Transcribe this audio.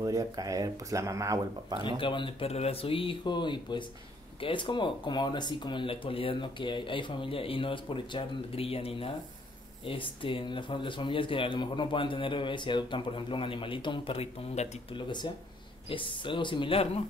Podría caer pues la mamá o el papá, ¿no? Acaban de perder a su hijo y pues que es como ahora sí, como en la actualidad, ¿no? Que hay familia, y no es por echar grilla ni nada. Las familias que a lo mejor no puedan tener bebés y adoptan, por ejemplo, un animalito, un perrito, un gatito, lo que sea, es algo similar, ¿no?